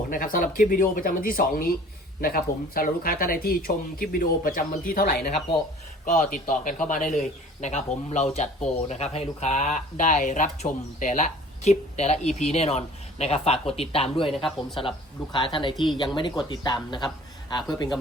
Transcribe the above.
นะครับสำหรับคลิปวิดีโอประจำวันที่ 2 นี้นะครับผมสำหรับลูกค้าท่านใดที่ชมคลิปวิดีโอประจำวันที่เท่าไหร่นะครับก็ติดต่อกันเข้ามาได้เลยนะครับผมเราจัดโปรนะครับให้ลูกค้าได้รับชมแต่ละคลิปแต่ละ EP แน่นอนนะครับฝากกดติดตามด้วยนะครับผมสำหรับลูกค้าท่านใดที่ยังไม่ได้กดติดตามนะครับเพื่อเป็นกำ